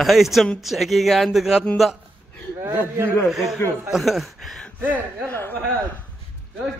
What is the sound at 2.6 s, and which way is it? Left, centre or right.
Speech, right.